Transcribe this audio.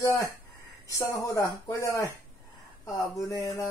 じゃない。下の方だ。これじゃない。危ねえな。